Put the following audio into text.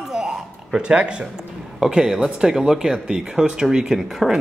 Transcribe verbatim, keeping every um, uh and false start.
Protection. Okay, let's take a look at the Costa Rican currency.